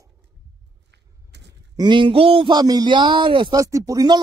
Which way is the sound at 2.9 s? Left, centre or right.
Right.